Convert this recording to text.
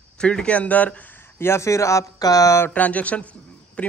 Field के अंदर, या फिर आपका ट्रांजैक्शन।